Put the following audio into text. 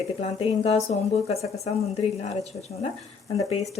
சேர்த்துக்கலாம். தேங்காய், சோம்பு, கசகசா, முந்திரிலாம் அரைச்சி வச்சோம்ல அந்த பேஸ்ட்டு.